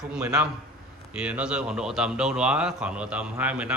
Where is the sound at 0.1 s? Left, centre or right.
Centre.